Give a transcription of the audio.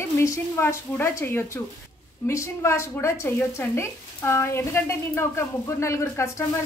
Machine wash కూడా చేయొచ్చు, machine wash కూడా చేయొచ్చండి. ఎందుకంటే నిన్న ఒక ముగ్గురు నలుగురు కస్టమర్స్.